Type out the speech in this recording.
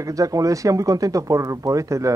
Ya como lo decía, muy contentos por este